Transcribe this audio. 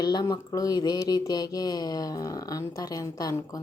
ಎಲ್ಲ ಮಕ್ಕಳು ಇದೇ ರೀತಿಯಾಗಿ ಅಂತಾರೆ ಅಂತ.